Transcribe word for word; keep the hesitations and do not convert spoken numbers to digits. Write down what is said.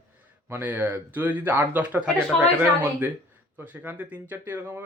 মানে যদি আট দশটা থাকে একটা প্যাকেটের মধ্যে, তো সেখান থেকে তিন চারটে এরকমভাবে।